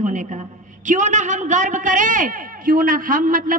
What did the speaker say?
होने का। क्यों ना हम गर्व करें, क्यों ना हम मतलब।